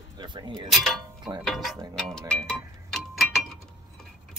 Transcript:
Different here. Clamp this thing on there.